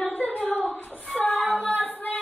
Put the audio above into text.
Somos.